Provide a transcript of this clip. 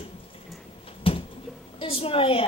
This is my